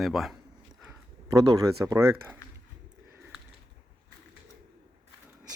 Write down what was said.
Неба. Продовжується проект.